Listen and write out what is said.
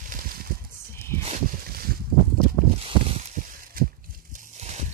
Let's see.